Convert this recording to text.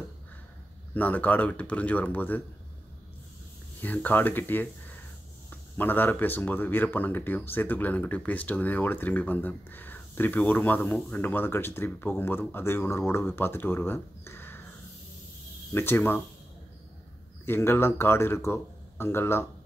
நான் அந்த காடை விட்டு பிரிஞ்சு வரும்போது என் காடுக்கிட்டேயே மனதார பேசும்போது வீரப்பண்ணங்கிட்டையும் சேத்துக்குள்ளங்கிட்டையும் பேசிட்டு அந்த நினைவோடு திரும்பி வந்தேன். திருப்பி ஒரு மாதமும் 2 மாதம் கழித்து திருப்பி போகும்போதும் அதே உணர்வோடு போய் பார்த்துட்டு வருவேன். நிச்சயமாக எங்கெல்லாம் காடு இருக்கோ அங்கெல்லாம்.